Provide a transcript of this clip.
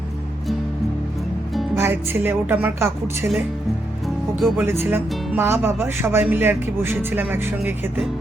ভাইয়ের ছেলে, ওটা আমার কাকুর ছেলে, ওকেও বলেছিলাম। মা বাবা সবাই মিলে আর কি বসেছিলাম একসঙ্গে খেতে।